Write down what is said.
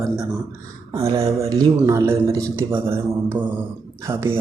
வந்தேன் நான். அதில் லீவு நாளில் இது மாதிரி சுற்றி பார்க்குறது எனக்கு ரொம்ப ஹாப்பியாக.